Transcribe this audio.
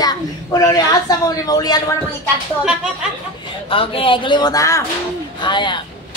Uno ni asa mo ni maulian mo na mga ikanto. Okay, kalimot ha. Ay.